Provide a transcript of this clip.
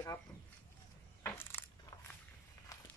ครับ